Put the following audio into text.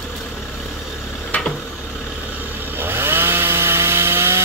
(no speech)